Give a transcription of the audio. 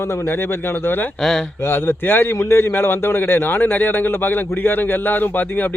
வந்தவங்க நிறைய பேர் இருக்கானே தவிர அதுல தேறி முன்னேறி மேல வந்தவனு கிடையாது. நானும் நிறைய இடங்கள்ல பாக்கலாம், குடிகாரங்க எல்லாரும் பாத்தீங்க.